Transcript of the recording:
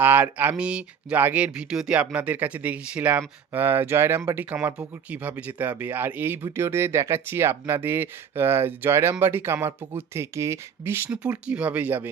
আর আমি আগের ভিডিওতে আপনাদের কাছে দেখিয়েছিলাম জয়রামবাটি কামারপুকুর কীভাবে যেতে হবে, আর এই ভিডিওতে দেখাচ্ছি আপনাদের জয়রামবাটি কামারপুকুর থেকে বিষ্ণুপুর কীভাবে যাবে।